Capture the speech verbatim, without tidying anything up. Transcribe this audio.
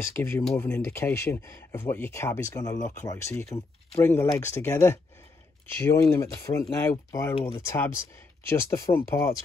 This gives you more of an indication of what your cab is gonna look like. So you can bring the legs together, join them at the front now via all the tabs. Just the front part's